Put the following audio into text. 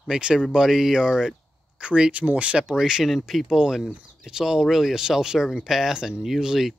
Makes everybody, or it creates more separation in people, and it's all really a self-serving path, and usually